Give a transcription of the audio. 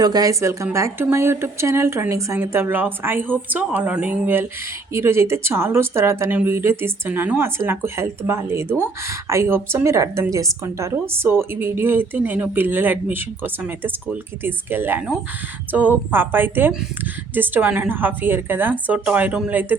Hello guys, welcome back to my YouTube channel Trending Sangeetha Vlogs. I hope so all are doing well. ఈరోజు అయితే చాలా రోజు తర్వాత నేను వీడియో తీస్తున్నాను. అసలు నాకు హెల్త్ బాగాలేదు. I hope so మీరు అర్థం చేసుకుంటారు. సో ఈ వీడియో అయితే నేను పిల్లల అడ్మిషన్ కోసం అయితే స్కూల్కి తీసుకెళ్ళాను. సో పాప అయితే జస్ట్ 1.5 ఇయర్ కదా. సో టాయ్ రూమ్లో అయితే.